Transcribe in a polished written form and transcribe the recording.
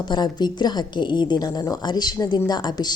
ಪರ ವಿಗ್ರಹಕ್ಕೆ ಈ ದಿನ ನಾನು ಅರಿಶಿಣದಿಂದ ಅಭಿಷೇಕ.